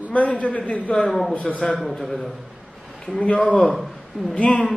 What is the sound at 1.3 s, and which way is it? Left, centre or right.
Speech, left.